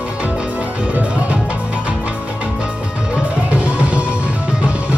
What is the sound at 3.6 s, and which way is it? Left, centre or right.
Music, right.